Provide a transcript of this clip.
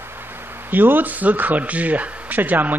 由此可知啊，释迦牟。